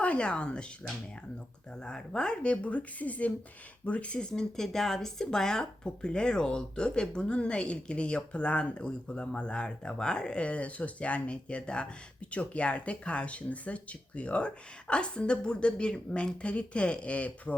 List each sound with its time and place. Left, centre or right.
0.0 s speech: left
1.8 s speech: left
4.3 s speech: centre; by 17.5 s left